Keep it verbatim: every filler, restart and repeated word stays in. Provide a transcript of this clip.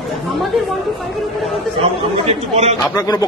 আমাদের one two ফাইভের উপরে বলতেছেন। আপনার কোনো।